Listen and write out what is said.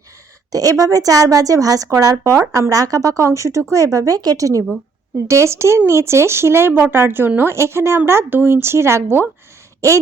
তো এভাবে চার বাজে ভাঁজ করার পর আমরা আঁকা বাঁকা অংশটুকু এভাবে কেটে নিব। ড্রেসটির নিচে সেলাই বটার জন্য এখানে আমরা 2 ইঞ্চি রাখবো। এই